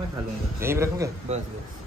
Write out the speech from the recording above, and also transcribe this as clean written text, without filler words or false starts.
मैं खा लूंगा। यहीं पे रखोगे? बस बस।